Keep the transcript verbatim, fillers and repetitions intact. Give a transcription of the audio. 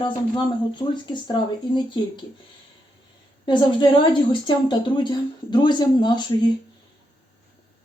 Разом з нами гуцульські страви і не тільки. Ми завжди раді гостям та друзям, друзям нашої.